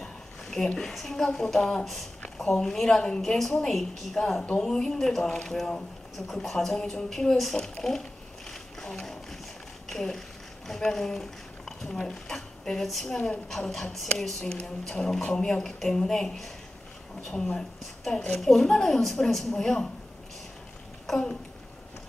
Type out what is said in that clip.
그게 생각보다 검이라는 게 손에 익기가 너무 힘들더라고요. 그래서 그 과정이 좀 필요했었고, 이렇게 보면은 정말 딱 내려치면은 바로 다칠 수 있는 저런 검이었기 때문에 정말 숙달되기. 얼마나 연습을 하신 거예요? 약간.